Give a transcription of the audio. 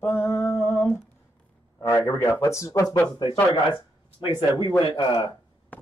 All right, here we go. Let's bust this thing. Sorry, guys. Like I said, we went.